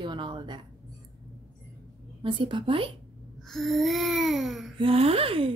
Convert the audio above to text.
Doing all of that. Want to say bye-bye? Bye.